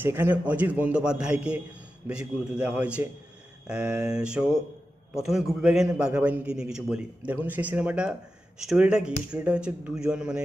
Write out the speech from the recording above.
সেখানে অজিত বন্দ্যোপাধ্যায়কে বেশি গুরুত্ব দেওয়া হয়েছে। সো প্রথমে গুপি বাঘা বাইনকে নিয়ে কিছু বলি। দেখুন, সেই সিনেমাটা স্টোরিটা কি? স্টোরিটা হচ্ছে দুজন মানে।